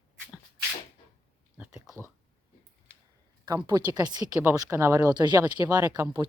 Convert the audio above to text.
Натекло. Компотика скільки бабушка наварила, то ж яблучки вари компот.